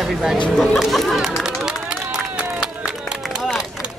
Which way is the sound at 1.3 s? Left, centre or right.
Centre.